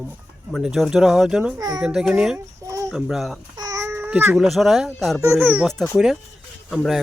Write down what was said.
মানে জর্জরা হওয়ার জন্য এখান থেকে নিয়ে আমরা কিছুগুলো সরায় তারপরে যে বস্তা করে আমরা।